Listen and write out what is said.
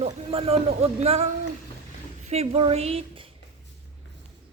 Manonood ng favorite.